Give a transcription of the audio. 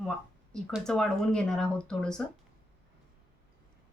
इकडचं वाढवून घेणार आहोत थोडंसं.